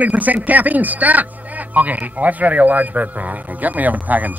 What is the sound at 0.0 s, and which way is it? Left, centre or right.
Speech, right.